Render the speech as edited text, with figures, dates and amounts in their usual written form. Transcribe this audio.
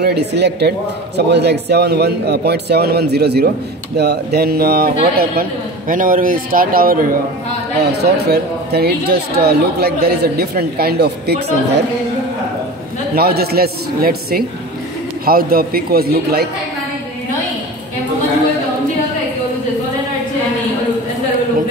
Already selected, suppose like 71.7100. Then what happened, whenever we start our software, then it just look like there is a different kind of peaks in there. Now just let's see how the peak was look like. નહીં, એમ સમજવું હોય તો સમજી શકાય કે ઓલું જે solenoid છે એની ઓલું અંદર ઓલું.